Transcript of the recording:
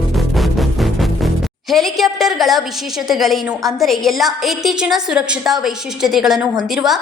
ಹೆಲಿಕಾಪ್ಟರ್ಗಳ ವಿಶೇಷತೆಗಳೇನು ಅಂದರೆ, ಎಲ್ಲ ಇತ್ತೀಚಿನ ಸುರಕ್ಷತಾ ವೈಶಿಷ್ಟ್ಯತೆಗಳನ್ನು ಹೊಂದಿರುವ.